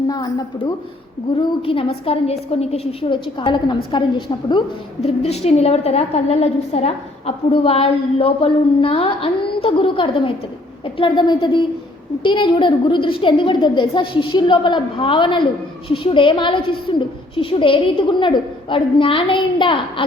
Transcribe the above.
అన్నప్పుడు గురువుకి నమస్కారం చేసుకొని ఇక శిష్యుడు వచ్చి కాళ్ళకు నమస్కారం చేసినప్పుడు దృగ్దృష్టి నిలబడతారా, కళ్ళల్లో చూస్తారా? అప్పుడు వాళ్ళ లోపల ఉన్న అంత గురువుకు అర్థమవుతుంది. ఎట్లా అర్థమవుతుంది? ఉట్టినే చూడరు. గురు దృష్టి ఎందుకు పడుతుంది తెలుసా? శిష్యుడి లోపల భావనలు, శిష్యుడు ఏం ఆలోచిస్తుండు, శిష్యుడు ఏ రీతిగా ఉన్నాడు, వాడు జ్ఞానయిండా, ఆ